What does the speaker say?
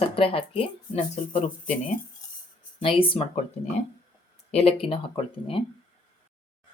ಸಕ್ಕರೆ ಹಾಕಿ ನಾನು ಸ್ವಲ್ಪ ರುಬ್ತೀನಿ, ನೈಸ್ ಮಾಡ್ಕೊಳ್ತೀನಿ. ಏಲಕ್ಕಿನೂ ಹಾಕ್ಕೊಳ್ತೀನಿ.